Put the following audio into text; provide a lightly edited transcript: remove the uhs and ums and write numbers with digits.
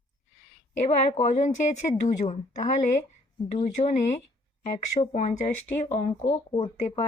এবার কজন চেয়েছে? দুজন। তাহলে দুজনে 150টি অঙ্ক করতে পারবে।